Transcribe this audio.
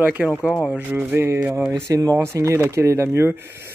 Laquelle encore, je vais essayer de me renseigner laquelle est la mieux.